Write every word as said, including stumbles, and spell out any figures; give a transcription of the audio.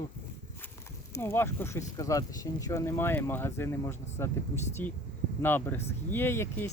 Ну, важко щось сказати, ще нічого немає, магазини, можна сказати, пусті. Набризк є якийсь.